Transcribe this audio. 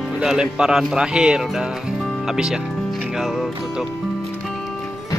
Udah lemparan terakhir, udah habis ya, tinggal tutup.